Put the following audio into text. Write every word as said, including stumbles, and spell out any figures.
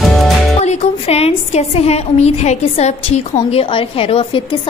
वालेकुम फ्रेंड्स, कैसे हैं? उम्मीद है कि सब ठीक होंगे और खैर आफियत के साथ।